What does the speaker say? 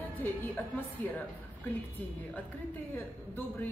И атмосфера в коллективе, открытые, добрые.